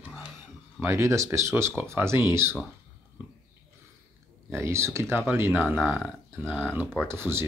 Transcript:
A maioria das pessoas fazem isso. É isso que tava ali no porta-fusível.